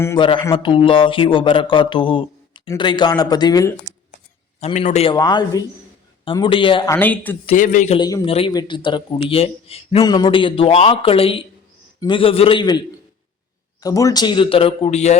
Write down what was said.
வரஹ்மத்துல்லாஹி வபரகாத்துஹு. இன்றைக்கான பதிவில் நம்மினுடைய வாழ்வில் நம்முடைய அனைத்து தேவைகளையும் நிறைவேற்றி தரக்கூடிய, இன்னும் நம்முடைய துஆக்களை மிக விரைவில் கபூல் செய்து தரக்கூடிய.